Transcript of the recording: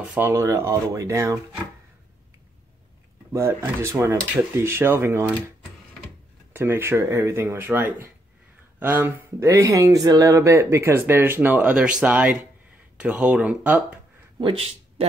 Follow it all the way down. But I just want to put the shelving on to make sure everything was right. They hangs a little bit because there's no other side to hold them up, which